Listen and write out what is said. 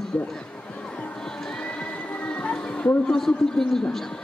Pour le centre hippique de Mougins.